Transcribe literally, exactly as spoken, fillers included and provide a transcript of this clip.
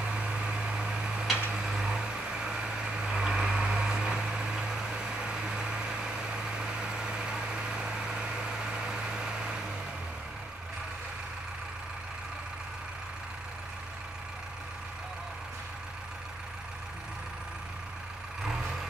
(no speech)